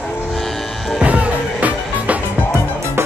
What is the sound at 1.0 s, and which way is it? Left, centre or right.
Music, right.